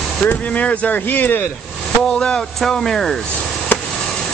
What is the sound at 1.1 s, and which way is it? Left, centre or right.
Speech, left.